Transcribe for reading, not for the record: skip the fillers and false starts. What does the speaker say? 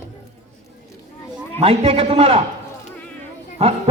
माहिती आहे का तुम्हाला? हा.